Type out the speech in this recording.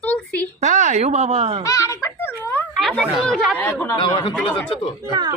তুলছি। তাই? ও বাবা। আরেকবার তুলবো। আরেকবার তুল। না, ও এখন তুলে যাচ্ছে তো।